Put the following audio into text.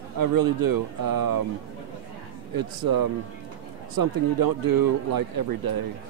I really do. It's something you don't do like every day.